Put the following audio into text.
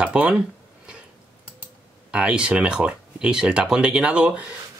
Tapón. Ahí se ve mejor. ¿Veis? El tapón de llenado.